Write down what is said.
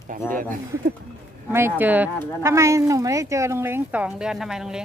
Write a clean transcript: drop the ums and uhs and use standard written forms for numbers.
3 เดือน ไม่เจอทำไมหนูไม่ได้เจอลุงเล้ง2 เดือนทำไมลุงเล้ง